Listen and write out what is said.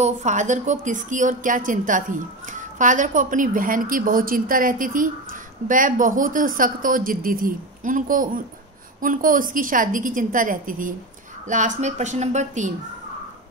तो फादर को किसकी और क्या चिंता थी? फादर को अपनी बहन की बहुत चिंता रहती थी। वह बहुत सख्त और जिद्दी थी। उनको उसकी शादी की चिंता रहती थी। लास्ट में प्रश्न नंबर 3।